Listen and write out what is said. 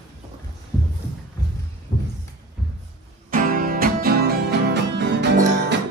(no speech)